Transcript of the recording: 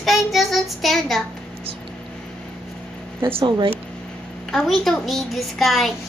Guy doesn't stand up. That's all right. We don't need this guy.